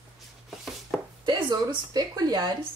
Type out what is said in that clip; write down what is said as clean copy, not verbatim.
Tesouros Peculiares.